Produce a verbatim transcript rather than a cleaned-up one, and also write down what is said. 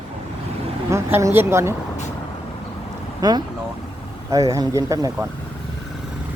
หึให้มันเย็นก่อนนี่ หึ ร้อน เออให้มันเย็นแป๊บหนึ่งก่อน